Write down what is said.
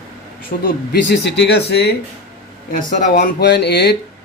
শুধু বিসিসি ঠিক আছে, এছাড়া 1.8।